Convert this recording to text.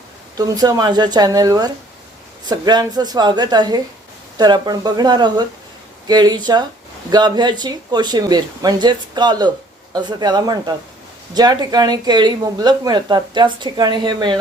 तुमचं माझ्या चॅनलवर सगळ्यांचं स्वागत आहे. तर आपण बघणार आहोत केळीच्या गाभ्याची कोशिंबीर, म्हणजेच कालं असं त्याला म्हणतात. ज्या ठिकाणी केळी मुबलक मिळतात त्याच ठिकाणी हे मिळणं.